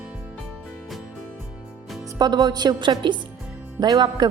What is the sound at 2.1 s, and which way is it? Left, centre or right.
A woman's voice, right.